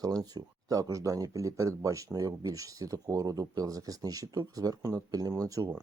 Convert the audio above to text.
Та ланцюг. Також в даній пилі передбачено, як в більшості такого роду пил, захисний щиток зверху над пильним ланцюгом.